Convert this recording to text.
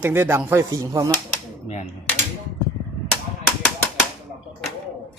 จึงได้ดังไฟฝิงพร้อมเนาะ แม่นครับ